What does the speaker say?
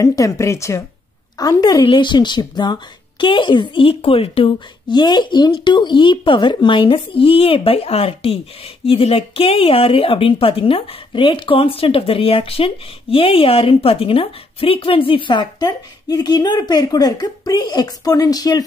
And temperature. அந்த relationship தான் K is equal to A into e power minus EA by RT. இதுல K யாரு அப்படின்னு பார்த்தீங்கன்னா rate constant of the reaction, A யாருன்னு பார்த்தீங்கன்னா ஃப்ரீக்வன்சி ஃபேக்டர். இதுக்கு இன்னொரு பேர் கூட இருக்கு, ப்ரீ எக்ஸ்போனென்ஷியல்.